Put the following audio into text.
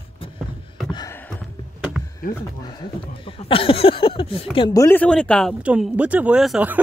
여기서 보는 저기서 보는 똑같아. 그냥 멀리서 보니까 좀 멋져 보여서.